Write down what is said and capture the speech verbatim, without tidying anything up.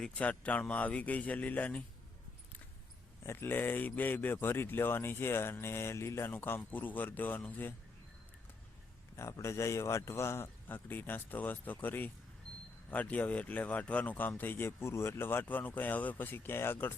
રિક્ષા ટાણમાં આવી ગઈ છે લીલાની, એટલે એ બે બે ભરી જ લેવાની છે અને લીલાનું કામ પૂરું કરી દેવાનું છે. આપણે જઈએ વાટવા, આકડી નાસ્તો વાસ્તો કરી વાટી આવીએ એટલે વાટવાનું કામ થઈ જાય પૂરું. એટલે વાટવાનું કંઈ હવે પછી ક્યાંય આગળ.